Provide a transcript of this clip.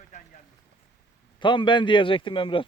Tam ben diyecektim Emrah.